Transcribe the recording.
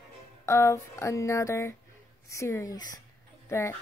of another series that